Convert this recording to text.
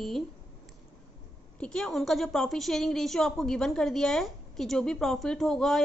ठीक है, उनका जो profit sharing ratio आपको गिवन कर दिया है कि जो भी प्रॉफिट होगा।